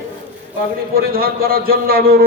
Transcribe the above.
পাগড়ি পরিধান করার জন্য আমি।